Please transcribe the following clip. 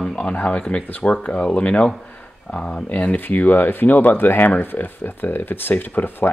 On how I can make this work, let me know. And if you know about the hammer, if it's safe to put a flat